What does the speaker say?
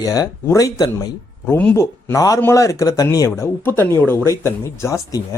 உரைத்தன்மை ரொம்ப நார்மலாக இருக்கிற தண்ணியை விட உப்பு தண்ணியோட உரைத்தன்மை ஜாஸ்திங்க.